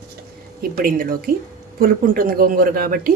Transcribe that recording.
ఇప్పుడు ఇందులోకి పులుపు ఉంటుంది గోంగూర కాబట్టి.